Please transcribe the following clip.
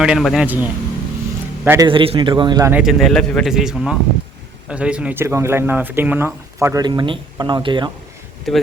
வீடியோன்னு பார்த்தீங்கன்னா வச்சுங்க, பேட்டரி சர்வீஸ் பண்ணிட்டு இருக்கோங்களா. நேற்று இந்த LFP battery service பண்ணோம். சர்வீஸ் பண்ணி வச்சிருக்கோங்களா. என்ன ஃபிட்டிங் பண்ணோம், ஃபால்ட் வெல்டிங் பண்ணி பண்ண ஓகேக்கிறோம். இது.